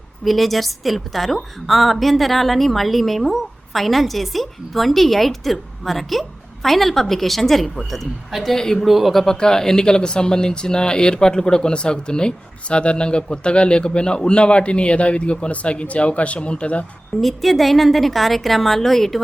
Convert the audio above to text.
Villagers తెలుపుతారు. ఆ అభ్యంతరాలని మళ్ళీ మేము ఫైనల్ చేసి 28th వరకు ఫైనల్ పబ్లికేషన్ జరిగిపోతుంది. అయితే ఇప్పుడు ఒక పక్క ఎన్నికలకు సంబంధించిన ఏర్పాట్లు కూడా కొనసాగుతున్నాయి. సాధారణంగా కొత్తగా లేకపోయినా ఉన్న వాటిని యథావిధిగా కొనసాగించే అవకాశం ఉంటుందా? నిత్య దైనందిన కార్యక్రమాల్లో ఎటువంటి